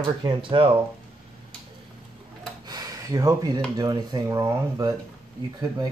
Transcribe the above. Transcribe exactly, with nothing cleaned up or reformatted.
Never can tell. You hope you didn't do anything wrong, but you could make